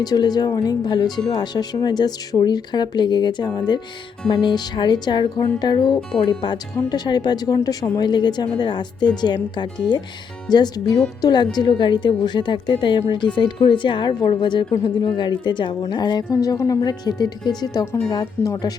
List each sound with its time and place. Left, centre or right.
0.0 s a woman's voice: left
15.9 s speech: left
16.3 s a woman's voice: left
18.4 s speech: left